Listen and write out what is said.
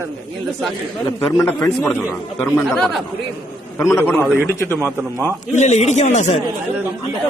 இந்த சாக்கு. இல்ல, பெர்மனண்டா ஃபென்ஸ் போட சொல்றாங்க. பெர்மனண்டா போட சொல்றாங்க. பெர்மனண்டா போட அதை இடிச்சிட்டு மாத்தணுமா? இல்ல, இடிக்க வேண்டாம் சார்.